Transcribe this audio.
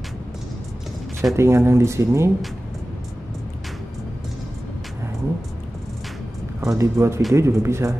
Settingan yang di sini, nah ini kalau dibuat video juga bisa.